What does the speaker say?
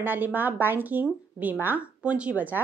प्रणालीमा ब्याङ्किङ, बिमा, पुँजी बजार।